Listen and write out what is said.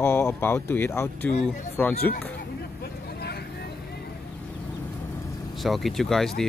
Are about to head out to Franschhoek, so I'll get you guys there